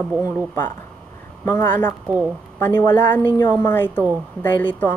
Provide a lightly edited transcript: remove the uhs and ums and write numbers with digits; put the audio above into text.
Buong lupa. Mga anak ko, paniwalaan ninyo ang mga ito dahil ito ang